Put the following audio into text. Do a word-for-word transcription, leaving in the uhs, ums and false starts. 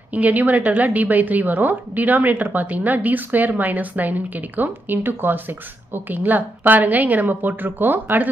இங்கே நியூமரேட்டரில் D by three வரும். டினாமினேட்டர் பார்த்தீங்கன்னா D square minus nine கிடைக்கும் into cos X. ஓகேங்களா? பாருங்க, இங்கே நம்ம போட்டிருக்கோம். அடுத்து.